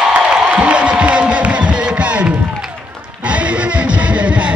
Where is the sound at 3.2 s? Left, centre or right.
Right.